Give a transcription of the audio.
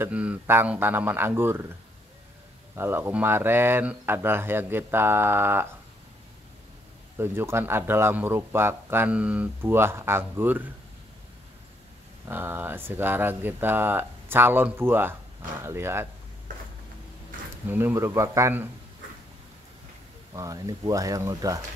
Tentang tanaman anggur. Kalau kemarin adalah yang kita tunjukkan adalah merupakan buah anggur. Nah, sekarang kita calon buah. Nah, lihat, ini merupakan, nah, ini buah yang udah.